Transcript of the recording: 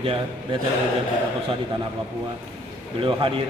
Bethel Gereja Pentakosta di Tanah Papua. Beliau hadir.